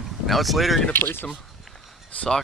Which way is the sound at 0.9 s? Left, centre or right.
Left.